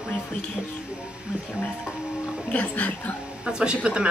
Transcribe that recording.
What if we kiss with your mask on? Gas mask on? That's why she put the mask.